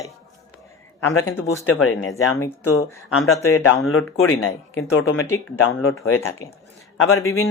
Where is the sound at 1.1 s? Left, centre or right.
Left.